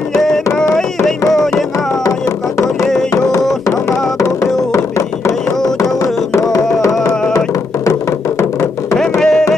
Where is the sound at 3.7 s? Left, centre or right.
Left.